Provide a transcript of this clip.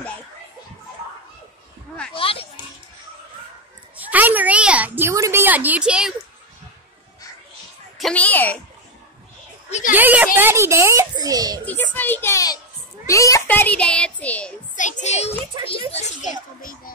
Day. Well, I didn't. Hey Maria, do you want to be on YouTube? Come here. Do your funny dances. Do your funny dance. Do your funny dances. Say two special guests will be there.